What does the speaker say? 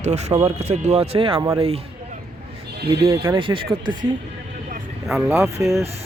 তো সবার কাছে দোয়া আছে। আমার এই ভিডিও এখানে শেষ করতেছি। আল্লাহ হাফেজ।